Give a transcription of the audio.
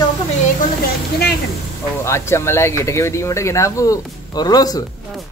ඕක මේ ඒගොල්ලෝ දැක්කේ නෑ කනේ. ඔව්, ආච්චි අම්මලා ගෙට ගෙවදීමට ගෙනාපු ඔරලෝසුව. ඔව්.